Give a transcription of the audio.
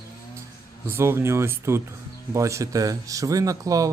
Зовні ось тут, бачите, шви наклали.